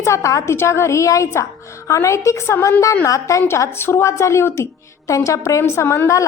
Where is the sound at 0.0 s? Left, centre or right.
Left.